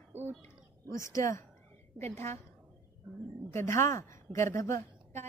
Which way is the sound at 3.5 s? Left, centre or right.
Left.